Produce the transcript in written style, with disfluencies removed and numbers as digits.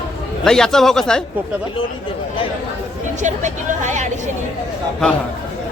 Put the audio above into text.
नाही, याचा भाव कसा आहे पोपटाचा? 300 रुपये किलो आहे, 250. हां.